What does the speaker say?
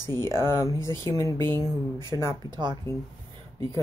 He's a human being who should not be talking because.